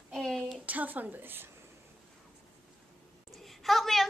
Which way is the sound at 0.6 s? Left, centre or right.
Right.